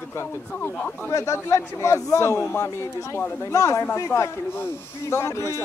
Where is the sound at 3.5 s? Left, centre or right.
Left.